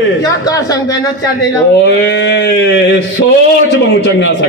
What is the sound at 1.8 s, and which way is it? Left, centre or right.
Speech, left.